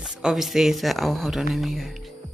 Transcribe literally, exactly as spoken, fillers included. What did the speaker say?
Obviously it's a, oh, hold on, let me go.